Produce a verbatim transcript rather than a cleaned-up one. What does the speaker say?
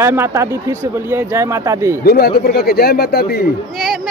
जय माता दी, फिर से बोलिए जय माता दी। दोनों हाथ ऊपर करके जय माता दी।